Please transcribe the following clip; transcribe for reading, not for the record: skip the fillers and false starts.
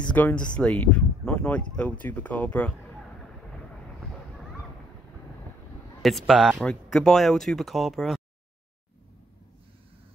He's going to sleep. Night night, El Chupacabra. It's back. Right, goodbye, El Chupacabra.